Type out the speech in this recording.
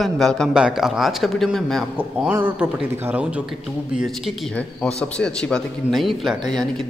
And welcome back. और आज का वीडियो में मैं आपको on road property दिखा रहा हूँ जो कि 2 BHK की है। और सबसे अच्छी बात है कि नई फ्लैट है, यानी कि।